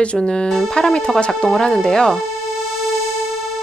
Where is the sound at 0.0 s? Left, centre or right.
Left.